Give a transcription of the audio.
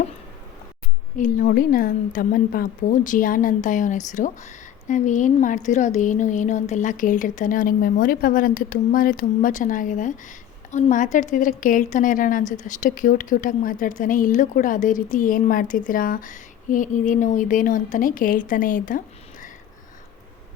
ಇಲ್ಲಿ ನೋಡಿ, ನನ್ನ ತಮ್ಮನ ಪಾಪು ಜಿಯಾನ್ ಅಂತ ಇವನ ಹೆಸರು. ನಾವೇನು ಮಾಡ್ತಿರೋ ಅದೇನು ಏನು ಅಂತೆಲ್ಲ ಕೇಳ್ತಿರ್ತಾನೆ. ಅವನಿಗೆ ಮೆಮೊರಿ ಪವರ್ ಅಂತೂ ತುಂಬ ಅಂದರೆ ತುಂಬ ಚೆನ್ನಾಗಿದೆ. ಅವ್ನು ಮಾತಾಡ್ತಿದ್ರೆ ಕೇಳ್ತಾನೆ ಇರೋಣ ಅನ್ಸುತ್ತೆ, ಅಷ್ಟು ಕ್ಯೂಟ್ ಕ್ಯೂಟಾಗಿ ಮಾತಾಡ್ತಾನೆ. ಇಲ್ಲೂ ಕೂಡ ಅದೇ ರೀತಿ ಏನು ಮಾಡ್ತಿದ್ದೀರಾ, ಇದೇನು ಇದೇನು ಅಂತಲೇ ಕೇಳ್ತಾನೆ ಇದ್ದ.